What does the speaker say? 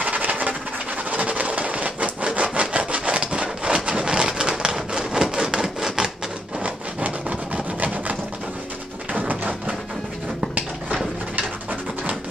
(no speech)